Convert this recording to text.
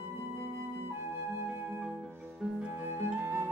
(no speech)